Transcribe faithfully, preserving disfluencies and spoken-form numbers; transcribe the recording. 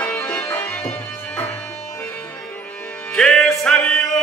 केसरियो।